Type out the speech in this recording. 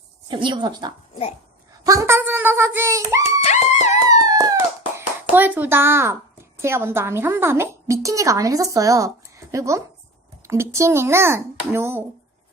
그럼 이거부터 합시다. 네. 방탄소년단 사진! 저희 둘 다 제가 먼저 아미를 한 다음에 미키니가 아미를 했었어요. 그리고 미키니는 요